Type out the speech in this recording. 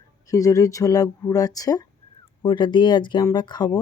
খেজুরের ঝোলা গুড় আছে, ওইটা দিয়ে আজকে আমরা খাবো।